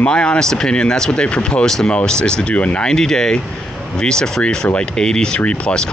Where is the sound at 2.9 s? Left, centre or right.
Centre.